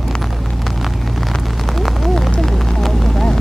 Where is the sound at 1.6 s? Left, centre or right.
Centre.